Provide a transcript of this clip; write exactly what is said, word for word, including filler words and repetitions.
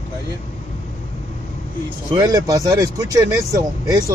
Traía. Y sonó. Suele pasar, escuchen eso, eso.